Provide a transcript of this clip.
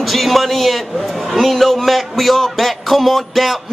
G Money and Nino Mac, we all back. Come on down.